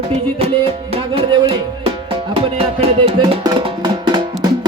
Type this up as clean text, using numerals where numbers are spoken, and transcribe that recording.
TG आले नागर देवळे, आपण या आखाड्यात यायचं.